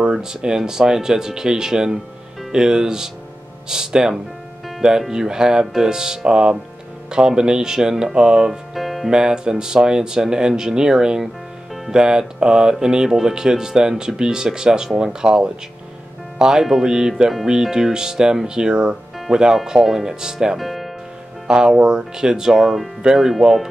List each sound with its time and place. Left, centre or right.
0.0 s speech: centre
8.7 s music: centre
9.1 s speech: centre
20.5 s music: centre
21.5 s speech: centre